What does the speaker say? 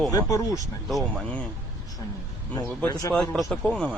Ви порушник. Дома, ні. Що ні? Ну, ви будете вже складати порушник. Протокол на мене?